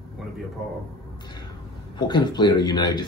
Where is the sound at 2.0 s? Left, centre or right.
Centre.